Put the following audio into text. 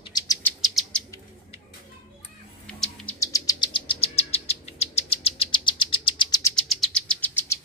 (no speech)